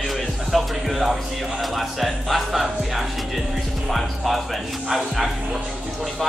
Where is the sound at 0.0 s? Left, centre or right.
Centre.